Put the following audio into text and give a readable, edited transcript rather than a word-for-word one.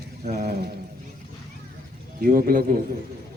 యువకులకు.